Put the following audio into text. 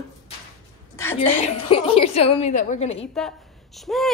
That's edible. You're telling me that we're going to eat that? Schmidt!